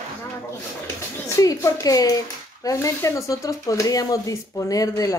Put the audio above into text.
Sí, porque realmente nosotros podríamos disponer de la